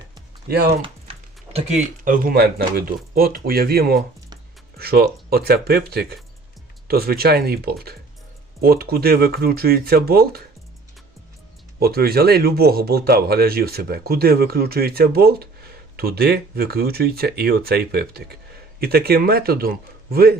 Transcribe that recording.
Я вам такий аргумент наведу. От уявімо, що оце пиптик, то звичайний болт. От куди викручується болт, от ви взяли любого болта в гаражі в себе, куди викручується болт, туди викручується і оцей пиптик. І таким методом ви